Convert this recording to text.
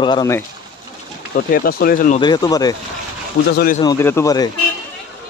কাৰণে। তো থিয়েটাৰ চলি আছিল নদীৰ সেইটো পাৰে, পূজা চলি আছে নদীৰ সেইটো পাৰে।